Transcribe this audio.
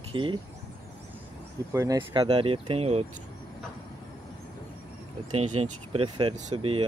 Aqui. Depois na escadaria tem outro. Tem gente que prefere subir.